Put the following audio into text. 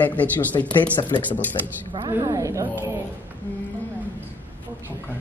That's your stage. That's the flexible stage. Right, okay. Okay.